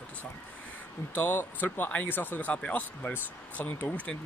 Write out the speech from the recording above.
Sozusagen. Und da sollte man einige Sachen auch beachten, weil es kann unter Umständen